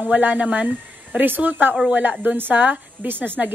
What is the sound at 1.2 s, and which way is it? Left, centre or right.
Speech, right.